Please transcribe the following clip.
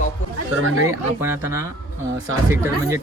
तर मंडळी, आपण आता ना 6 सीटर म्हणजे.